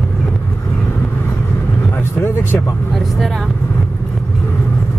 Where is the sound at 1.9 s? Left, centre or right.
Left.